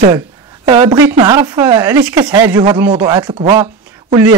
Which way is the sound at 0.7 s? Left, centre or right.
Centre.